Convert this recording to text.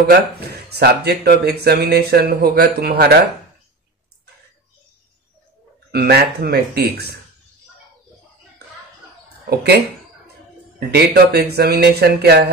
होगा? Subject of examination होगा तुम्हारा mathematics. Okay, date of examination क्या?